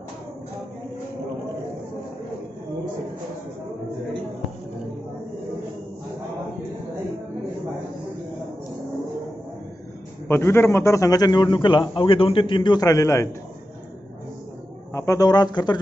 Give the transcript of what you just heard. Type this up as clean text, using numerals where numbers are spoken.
पदवीधर मतदारसंघाच्या निवडणुकीला अवघे 2 ते 3 दिवस राहिलेले आहेत. आपला दौरा आज खरं तर.